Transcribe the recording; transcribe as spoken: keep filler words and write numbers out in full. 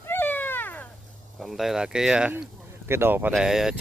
Còn đây là cái cái đồ mà để.